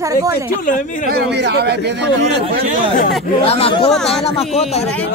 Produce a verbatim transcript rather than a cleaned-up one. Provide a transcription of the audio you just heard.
Es que chulo, mira. Pero mira, a ver, viene la mascota, es la mascota.